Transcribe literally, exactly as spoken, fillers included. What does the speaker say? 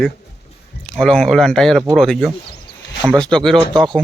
ઓલો ઓલા ટાયર પૂરો થઈ ગયો. આમ રસ્તો કર્યો તો આખો.